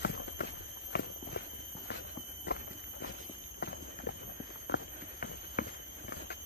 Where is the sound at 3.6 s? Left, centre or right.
Left.